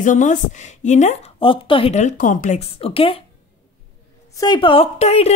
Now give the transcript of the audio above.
Isomers in a octahedral complex. Okay. So இப்போ octahedral